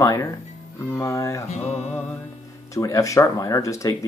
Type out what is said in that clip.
Minor, my heart, to an F sharp minor. Just take